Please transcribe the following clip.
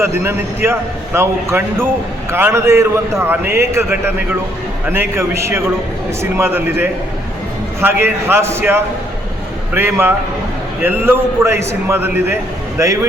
ದಿನನಿತ್ಯ ನಾವು ಕಂಡು ಕಾಣದೇ ಇರುವಂತಹ ಅನೇಕ ಘಟನೆಗಳು, ಅನೇಕ ವಿಷಯಗಳು ಈ ಸಿನಿಮಾದಲ್ಲಿದೆ. ಹಾಗೆ ಹಾಸ್ಯ, ಪ್ರೇಮ ಎಲ್ಲವೂ ಕೂಡ ಈ ಸಿನಿಮಾದಲ್ಲಿದೆ. ದಯವಿಟ್ಟು.